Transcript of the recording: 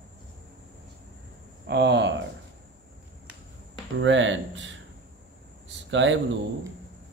R, red, sky blue.